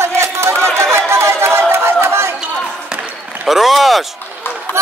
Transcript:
Молодец, молодец, давай, давай, давай, давай, давай. Хорош!